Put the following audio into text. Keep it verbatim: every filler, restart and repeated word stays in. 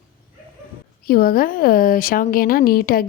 ಇವಾಗ ಶಾವಿಗೆನ ನೀಟಾಗಿ.